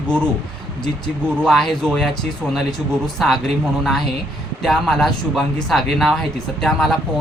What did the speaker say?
गुरु, जिची गुरु आहे जोयाची, सोनालीची गुरु सागरी म्हणून आहे, त्या मला, शुभांगी सागरी नाव आहे तिचं, त्या मला फोन.